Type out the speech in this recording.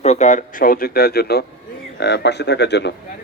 প্রকার সহযোগিতার জন্য, পাশে থাকার জন্য।